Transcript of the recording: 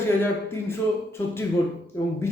336 vote এবং।